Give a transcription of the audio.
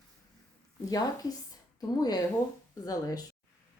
якість, тому я його залишу.